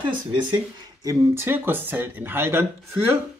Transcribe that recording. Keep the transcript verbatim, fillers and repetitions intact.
Wissing im Zirkuszelt in Haldern für